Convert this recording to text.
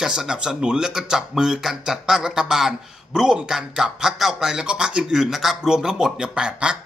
จะสนับสนุนและก็จับมือกันจัดตั้งรัฐบาล ร่วมกันกับพรรคก้าวไกลและก็พรรคอื่นๆนะครับรวมทั้งหมดเนี่ย8พรรค